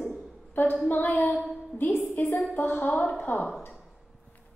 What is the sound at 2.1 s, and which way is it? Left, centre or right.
Speech, left.